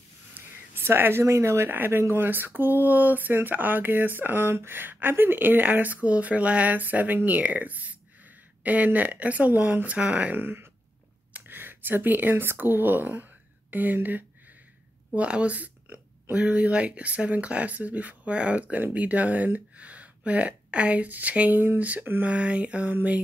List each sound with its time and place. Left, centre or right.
0.3 s a sound: right
1.2 s speech: right
1.7 s speech: right
15.0 s speech: centre